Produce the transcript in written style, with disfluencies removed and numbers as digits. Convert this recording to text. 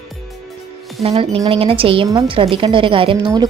നിങ്ങളിങ്ങനെ ചെയ്യുമ്പം ശ്രദ്ധിക്കേണ്ട ഒരു കാര്യം, നൂല്